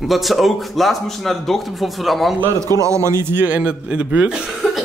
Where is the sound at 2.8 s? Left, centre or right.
Right; by 4.4 s centre.